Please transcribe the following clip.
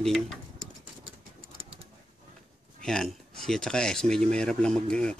Yan, C at saka S, medyo mahirap lang mag